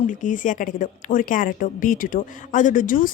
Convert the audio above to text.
உங்களுக்கு ஈஸியாக கிடைக்குதோ, ஒரு கேரட்டோ பீட்ரூட்டோ அதோட ஜூஸ்.